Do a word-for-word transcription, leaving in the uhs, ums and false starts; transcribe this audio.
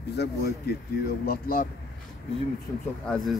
Bizə qoyub getdiyi övladlar bizim üçün çox əzizdir.